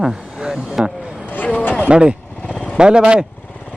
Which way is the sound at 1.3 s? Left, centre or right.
Left.